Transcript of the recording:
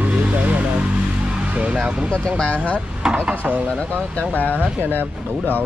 Sườn nào cũng có trắng ba hết, mỗi cái sườn là nó có trắng ba hết nha anh em, đủ đồ.